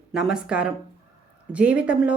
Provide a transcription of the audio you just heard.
నమస్కారం. జీవితంలో.